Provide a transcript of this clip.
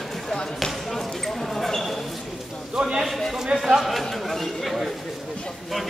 Sto mjesta, sto mjesta.